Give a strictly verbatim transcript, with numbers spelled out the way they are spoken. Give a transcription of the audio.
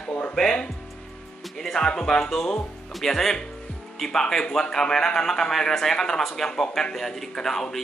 Power bank ini sangat membantu. Biasanya dipakai buat kamera karena kamera saya kan termasuk yang pocket ya, jadi kadang audio.